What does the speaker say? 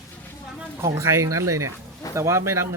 ของไทยทั้งนั้นเลยเนี่ย แต่ว่าไม่รับเงิน